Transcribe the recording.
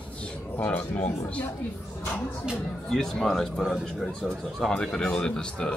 Pārāk noguris. Iesim ārā, es parādīšu, kā viņi saucās. Ah, re, kur vēl ir tas tā.